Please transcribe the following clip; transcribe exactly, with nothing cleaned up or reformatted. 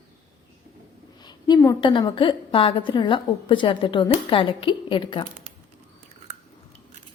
ഇനി മുട്ട നമുക്ക് പാകത്തിനുള്ള ഉപ്പ് ചേർത്തിട്ടൊന്ന് കലക്കി എടുക്കാം.